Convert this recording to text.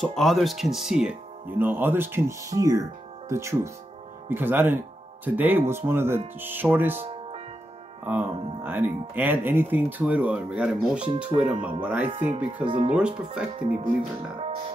So others can see it, you know, others can hear the truth. Because today was one of the shortest, I didn't add anything to it or got emotion to it about what I think, because the Lord is perfecting me, believe it or not.